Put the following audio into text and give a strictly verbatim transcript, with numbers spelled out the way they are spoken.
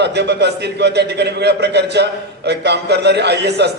प्राध्यापक असतील किंवा त्या ठिकाणी वेगळ्या प्रकारच्या अ, काम करणारे I S असतील.